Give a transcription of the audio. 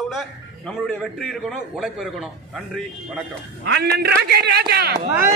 நம்மளுடைய வெற்றி இருக்கணும், உழைப்பு இருக்கணும். நன்றி, வணக்கம். அண்ணன் ராக்கெட் ராஜா.